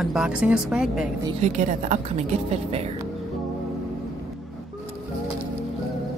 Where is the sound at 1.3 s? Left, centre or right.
Right.